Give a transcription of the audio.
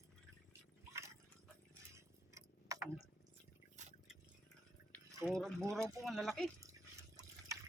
Buraw po, ang lalaki.